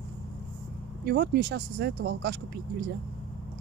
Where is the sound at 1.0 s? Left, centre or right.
Right.